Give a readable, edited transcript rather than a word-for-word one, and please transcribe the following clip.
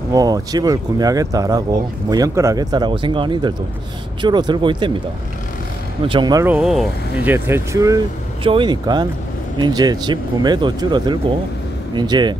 뭐 집을 구매하겠다라고 뭐 영끌하겠다라고 생각하는 이들도 줄어들고 있답니다. 뭐 정말로 이제 대출 쪼이니까 이제 집 구매도 줄어들고 이제.